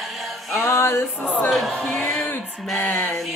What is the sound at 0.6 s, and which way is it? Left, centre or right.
Music, left.